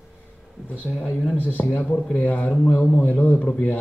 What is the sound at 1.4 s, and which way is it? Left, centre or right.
Speech, left.